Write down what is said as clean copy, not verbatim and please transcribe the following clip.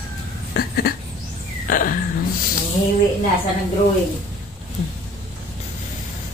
Nanghiwi na sa nag-drawing.